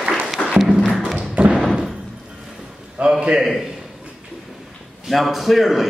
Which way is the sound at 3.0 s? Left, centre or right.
Right.